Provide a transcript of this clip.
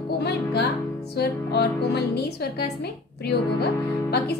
कोमल गा स्वर और कोमल नी स्वर का इसमें प्रयोग होगा। बाकी।